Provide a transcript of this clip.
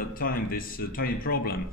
Time this tiny problem.